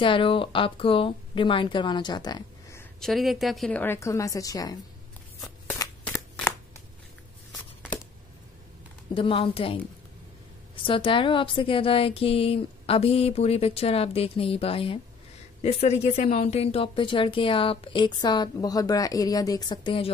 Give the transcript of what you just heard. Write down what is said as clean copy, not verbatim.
Tarot आपको remind करवाना चाहता है। चलिए देखते हैं आपके लिए ओरेकल मैसेज क्या है। The mountain. So tarot आपसे कहता है कि अभी पूरी पिक्चर आप देख नहीं पाए हैं। जिस तरीके से माउंटेन टॉप पे चढ़ के आप एक साथ बहुत बड़ा एरिया देख सकते हैं जो।